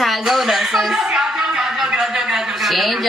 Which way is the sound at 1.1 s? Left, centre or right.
Centre.